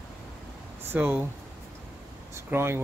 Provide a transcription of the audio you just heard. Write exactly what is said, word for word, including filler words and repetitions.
So it's growing.